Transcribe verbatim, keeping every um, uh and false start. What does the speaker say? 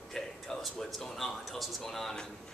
Okay, tell us what's going on. Tell us what's going on. And